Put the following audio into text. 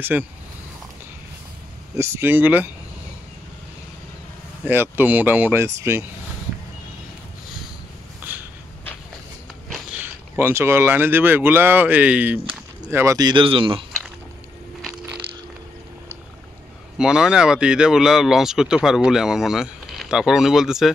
দেখছেন স্প্রিংগুলো এত মোটা মোটা স্প্রিং। পঞ্চগড় লাইনে দেবো এগুলা এই এবাতি ঈদের জন্য। মনে হয় না এবাতি ঈদে ওগুলা লঞ্চ করতে পারবো বলে আমার মনে হয়। তারপর উনি বলতেছে।